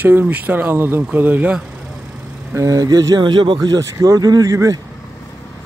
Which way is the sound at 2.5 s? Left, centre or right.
Right.